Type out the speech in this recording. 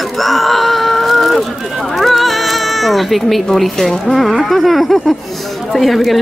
Oh, big meatbally thing. So yeah, we're going to